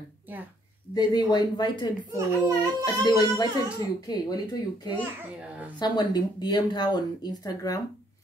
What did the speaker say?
Yeah. They were invited to UK. Waliitwa UK. Yeah. Someone DM'd her on Instagram.